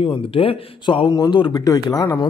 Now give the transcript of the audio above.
வந்துட்டு ஸோ அவங்க வந்து ஒரு பிட்டு வைக்கலாம். நம்ம.